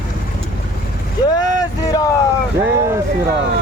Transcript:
Jai Sriram. Jai Sriram.